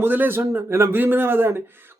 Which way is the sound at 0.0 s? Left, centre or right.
Right.